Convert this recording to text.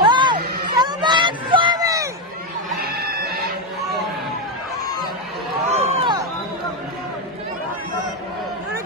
Come back for me!